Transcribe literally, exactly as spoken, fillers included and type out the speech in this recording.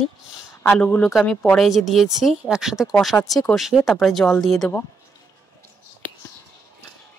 আলুগুলোকে আমি পরে যে দিয়েছি, একসাথে কষাচ্ছি, কষিয়ে তারপরে জল দিয়ে দেবো।